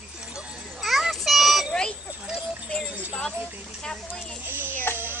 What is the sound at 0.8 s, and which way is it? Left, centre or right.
Child singing, centre.